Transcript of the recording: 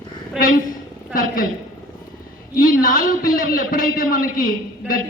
Friends circle. ఈ నాలుగు పిల్లర్లు ఎప్పుడైతే మనకి గట్టి